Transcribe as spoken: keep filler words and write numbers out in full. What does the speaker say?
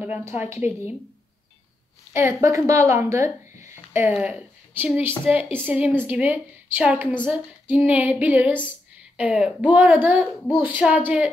Ben takip edeyim. Evet, bakın bağlandı. Ee, şimdi işte istediğimiz gibi şarkımızı dinleyebiliriz. Ee, bu arada bu sadece.